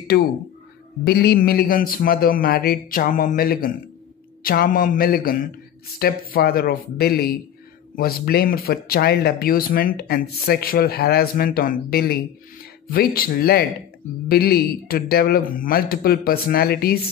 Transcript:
Billy Milligan's mother married Charmer Milligan. Charmer Milligan, stepfather of Billy, was blamed for child abusement and sexual harassment on Billy, which led Billy to develop multiple personalities.